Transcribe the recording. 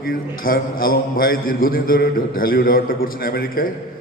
খান আলম ভাই দীর্ঘদিন ধরে ঢালিউড অ্যাওয়ার্ডটা করছেন আমেরিকায়।